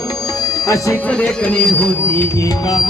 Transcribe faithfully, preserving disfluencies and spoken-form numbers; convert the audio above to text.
अशीच लेखणी होती एका.